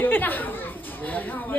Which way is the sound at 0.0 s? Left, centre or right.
Left.